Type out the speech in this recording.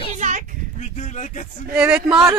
Videoyu like atsın. Evet, mağara.